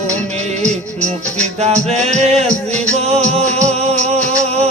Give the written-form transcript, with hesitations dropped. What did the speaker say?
তুমি মুক্তি দাও রে জীবন।